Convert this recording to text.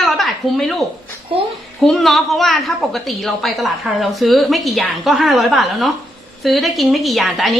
500 บาทคุ้มไหมลูก คุ้ม คุ้มเนาะเพราะว่าถ้าปกติเราไปตลาดไทยเราซื้อไม่กี่อย่างก็500 บาทแล้วเนาะซื้อได้กินไม่กี่อย่างแต่อันนี้